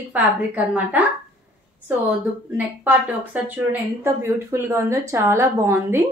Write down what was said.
Fabric అన్నమాట. So neck part ఒకసారి చూడండి ఎంత బ్యూటిఫుల్ గా ఉందో, చాలా బాగుంది.